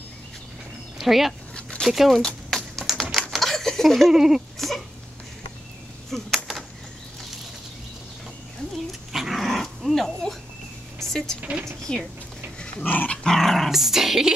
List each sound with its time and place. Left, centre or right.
0.9 s speech: centre
1.5 s a sound: left
1.9 s speech: centre
2.2 s a sound: centre
4.1 s speech: centre
6.0 s a sound: centre
9.1 s speech: centre
11.9 s speech: centre
12.8 s dog: left
13.2 s dog: centre
13.7 s speech: centre